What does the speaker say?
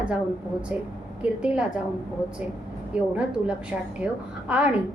जाऊन पोहोचेल, कीर्तीला जाऊन पोहोचेल, एवढं तू लक्षात ठेव. आणि.